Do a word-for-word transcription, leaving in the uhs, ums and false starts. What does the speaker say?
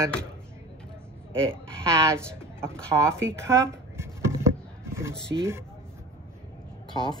It has a coffee cup. You can see coffee.